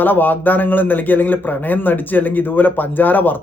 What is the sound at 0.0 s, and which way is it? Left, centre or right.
A man's voice, left.